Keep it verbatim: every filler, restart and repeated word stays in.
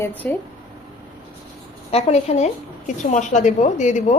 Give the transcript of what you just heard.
নিয়েছি। এখন এখানে কিছু মশলা দেব, দিয়ে দিব।